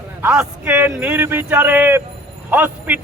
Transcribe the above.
আজকে নির্বিচারে হসপিটাল।